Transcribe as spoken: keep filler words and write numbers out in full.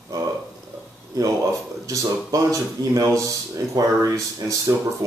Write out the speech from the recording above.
uh, you know, a, just a bunch of emails, inquiries, and still perform.